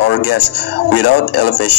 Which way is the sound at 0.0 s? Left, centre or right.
Left.